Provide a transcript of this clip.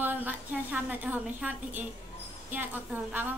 বাচ্চা সামলাতে হবে সব দিকে ইয়া করতে হবে। বাবা।